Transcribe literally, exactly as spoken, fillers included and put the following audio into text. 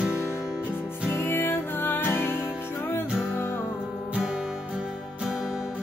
If you feel like you're alone.